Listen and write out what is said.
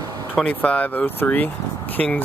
2503 Kings.